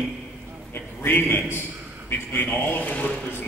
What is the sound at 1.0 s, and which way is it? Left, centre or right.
A man's voice, left.